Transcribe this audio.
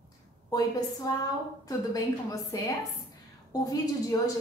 Oi pessoal, tudo bem com vocês? O vídeo de hoje